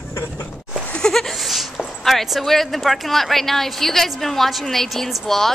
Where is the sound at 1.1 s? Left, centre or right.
Centre.